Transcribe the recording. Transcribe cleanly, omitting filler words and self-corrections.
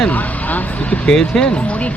কিছু খেয়েছেন?